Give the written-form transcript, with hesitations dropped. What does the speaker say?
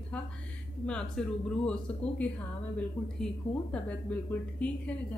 था कि मैं आपसे रूबरू हो सकूं कि हाँ मैं बिल्कुल ठीक हूँ, तबीयत बिल्कुल ठीक है।